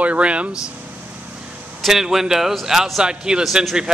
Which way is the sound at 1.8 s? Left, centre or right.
Centre.